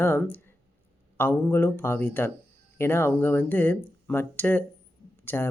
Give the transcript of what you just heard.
அவங்களும் பாவிதான். ஏன்னா அவங்க வந்து மற்ற.